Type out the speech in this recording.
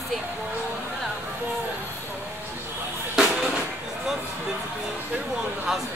It's not basically everyone has.